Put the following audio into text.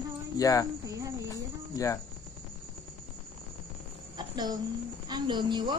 Thôi. Dạ. Thì hay thì vậy thôi. Dạ. Ít đường, ăn đường nhiều quá.